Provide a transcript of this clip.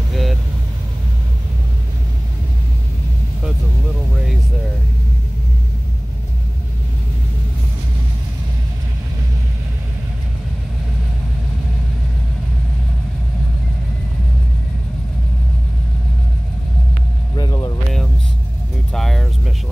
Good. Hood's a little raised there. Riddler rims, new tires, Michelin.